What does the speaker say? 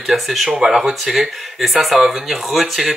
Qui est assez chaud, on va la retirer et ça va venir retirer.